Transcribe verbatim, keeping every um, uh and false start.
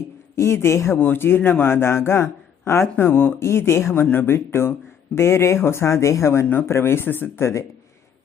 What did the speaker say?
ಈ ದೇಹವು ಜೀರ್ಣವಾದಾಗ ಆತ್ಮವು ಈ ದೇಹವನ್ನು ಬಿಟ್ಟು ಬೇರೆ ಹೊಸ ದೇಹವನ್ನು ಪ್ರವೇಶಿಸುತ್ತದೆ.